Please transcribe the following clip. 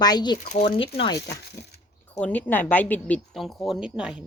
ใบหยิกโคนนิดหน่อยจ้ะเนี่ยโคนนิดหน่อยใบบิดบิดตรงโคนนิดหน่อยเห็น